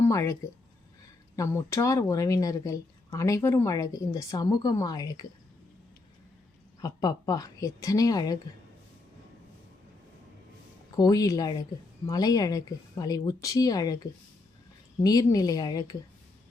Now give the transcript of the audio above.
அழகு, நம் உற்றார் உறவினர்கள் அனைவரும் அழகு, இந்த சமூகம் அழகு. அப்பப்பா எத்தனை அழகு! கோயில் அழகு, மலை அழகு, மலை உச்சி அழகு, நீர்நிலை அழகு.